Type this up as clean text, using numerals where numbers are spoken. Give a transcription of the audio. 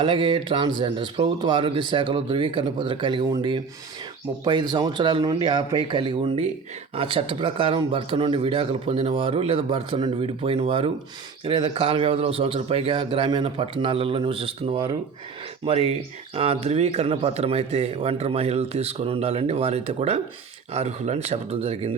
అలాగే ట్రాన్స్జెండర్స్ ప్రభుత్వ ఆరోగ్య శాఖలో ధృవీకరణ పత్రం కలిగి ఉండి 35 సంవత్సరాల నుండి ఆపై కలిగి ఉండి ఆ చట్ట ప్రకారం భర్త నుండి విడాకులు పొందిన వారు లేదా భర్త నుండి విడిపోయిన వారు లేదా కాల వ్యవధిలో సంవత్సరం పైగా గ్రామీణ పట్టణాలలో నివసిస్తున్న వారు మరి ఆ ధృవీకరణ పత్రం అయితే ఒంటరి మహిళలు తీసుకొని ఉండాలండి. వారైతే కూడా అర్హులని చెప్పడం జరిగింది.